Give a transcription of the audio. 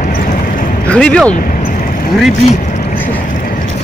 Гребем. Греби.